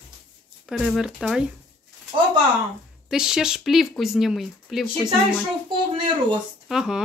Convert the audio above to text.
Перевертай. Опа! Ти ще ж плівку зніми. Плівку знімай. Читай, що в повний рост. Ага.